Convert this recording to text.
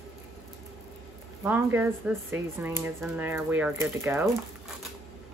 Long as the seasoning is in there, we are good to go.